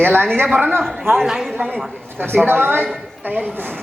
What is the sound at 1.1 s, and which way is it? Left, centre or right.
Speech, centre.